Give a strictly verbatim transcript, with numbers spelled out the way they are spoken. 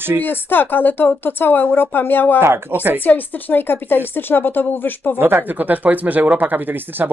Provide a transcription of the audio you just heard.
To jest tak, ale to, to cała Europa miała i Tak, okej. socjalistyczna i kapitalistyczna, bo to był wyż powojenny. No tak, tylko też powiedzmy, że Europa kapitalistyczna.